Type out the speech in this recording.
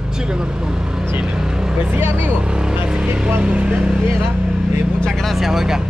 Chile no le pongo. Chile. Pues sí, amigo. Así que cuando usted quiera, muchas gracias, oiga.